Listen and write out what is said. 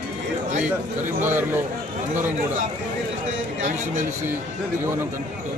ఈ కరీంనగర్లో అందరం కూడా కలిసిమెలిసి జీవనం.